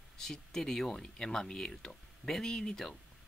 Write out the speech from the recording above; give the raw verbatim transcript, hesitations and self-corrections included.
知ってるように、まあ、見えると。Very little.